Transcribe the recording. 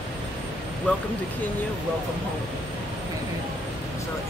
Welcome to Kenya, welcome home. So.